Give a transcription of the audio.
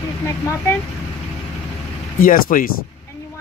Cheese McMuffin? Yes, please. And you want